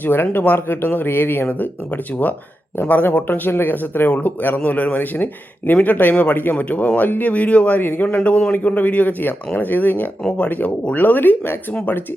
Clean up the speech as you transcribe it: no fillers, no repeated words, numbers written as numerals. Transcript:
2 mark കിട്ടുന്ന ഒരു ഏരിയയാണിത്. പഠിച്ചു പോവുക. ഞാൻ പറഞ്ഞ പൊട്ടൻഷ്യലിന്റെ കേസ് ഇത്രയേ ഉള്ളൂ, വേറെ ഒന്നുമില്ല. ഒരു മനുഷ്യന് ലിമിറ്റഡ് ടൈമേ പഠിക്കാൻ പറ്റൂ. അപ്പോൾ വലിയ വീഡിയോ കാര്യം എനിക്ക് 2-3 മണിക്കൂറിന്റെ വീഡിയോ ഒക്കെ ചെയ്യാം. അങ്ങനെ ചെയ്ത് കഴിഞ്ഞാൽ നമുക്ക് പഠിക്കാം. ഉള്ളതിൽ മാക്സിമം പഠിച്ച്.